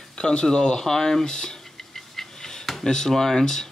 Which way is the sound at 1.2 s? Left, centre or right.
Left.